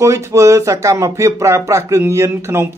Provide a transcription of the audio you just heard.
ុយធ្វើសកម្មភាពប្រើប្រាស់គ្រឿងញៀនក្នុង